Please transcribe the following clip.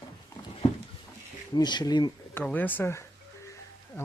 Мішелін колеса.